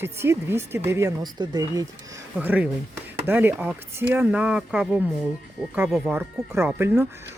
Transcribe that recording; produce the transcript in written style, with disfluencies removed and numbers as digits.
Ці 299 гривень. Далі акція на кавоварку крапельну.